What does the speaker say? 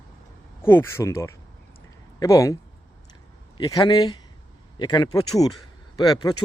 খুব সুন্দর। এবং এখানে এখানে প্রচুর প্রচুর।